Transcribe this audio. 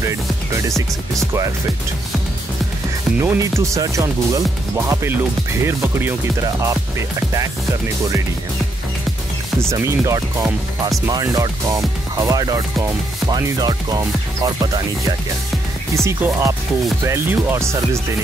26 square feet. No need to search on Google, वहाँ पे लोग भेड़ बकरियों की तरह आप पे अटैक करने को रेडी हैं। ज़मीन.com, आसमान.com, हवा.com, पानी.com और पता नहीं क्या क्या। किसी को आपको वैल्यू और सर्विस देने।